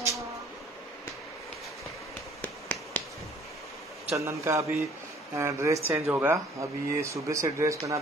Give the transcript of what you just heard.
चंदन का अभी dress change होगा। अभी ये सुबह से ड्रेस पहना।